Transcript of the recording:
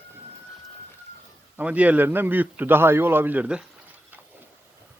Ama diğerlerinden büyüktü. Daha iyi olabilirdi.